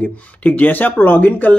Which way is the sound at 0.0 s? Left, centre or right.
Left.